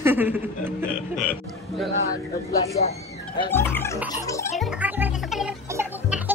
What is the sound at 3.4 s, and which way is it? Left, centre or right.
Music, centre.